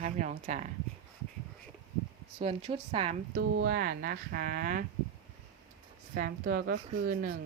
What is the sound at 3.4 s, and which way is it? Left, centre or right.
A woman's voice, right.